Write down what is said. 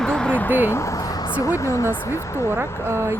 Добрий день. Сьогодні у нас вівторок.